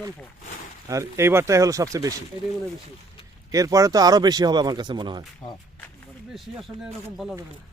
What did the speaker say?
আর এইবারটাই হলো সবচেয়ে বেশি। এটাই মনে হয় বেশি। এরপরে তো আরো বেশি হবে আমার কাছে মনে হয়। বেশি আসলে এরকম বলা যাবে না।